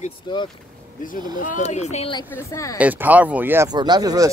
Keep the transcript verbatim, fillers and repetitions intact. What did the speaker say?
Get stuck. These are the most coveted. Oh, you're saying like for the sand. It's powerful, yeah, for not just for the